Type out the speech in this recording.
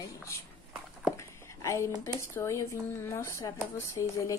Gente. Aí ele me emprestou e eu vim mostrar pra vocês ele.